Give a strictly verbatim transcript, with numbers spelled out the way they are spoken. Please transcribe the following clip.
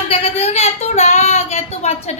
দেখাতে না, এত রাগ, এত বাচ্চাটা।